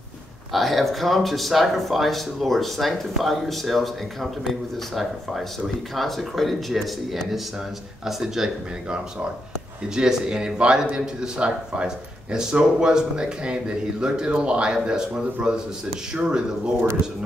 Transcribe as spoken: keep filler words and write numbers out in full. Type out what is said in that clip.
I have come to sacrifice to the Lord. Sanctify yourselves and come to me with the sacrifice. So he consecrated Jesse and his sons. I said Jacob a minute ago, I'm sorry. Jesse, and invited them to the sacrifice. And so it was when they came that he looked at Eliab, that's one of the brothers, and said, surely the Lord is anointed.